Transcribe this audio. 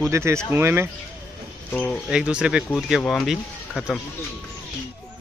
कूदे थे इस कुएं में, तो एक दूसरे पे कूद के वहाँ भी ख़त्म।